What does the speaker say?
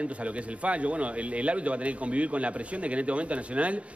A lo que es el fallo. Bueno, el árbitro va a tener que convivir con la presión de que en este momento Nacional